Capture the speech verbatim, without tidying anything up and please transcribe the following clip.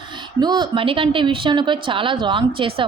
నువ్వు మణికంఠ విషయంలో కూడా చాలా రాంగ్ చేసావు.